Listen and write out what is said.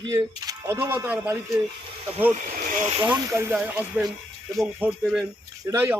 গিয়ে অথবা তার বাড়িতে ভোট গ্রহণকারীরা আসবেন এবং ভোট দেবেন, এটাই।